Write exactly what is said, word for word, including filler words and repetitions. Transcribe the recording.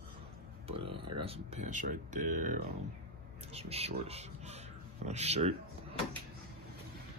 But uh, I got some pants right there, um, some shorts, and a shirt.